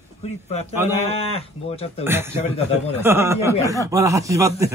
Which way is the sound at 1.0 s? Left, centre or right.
Centre.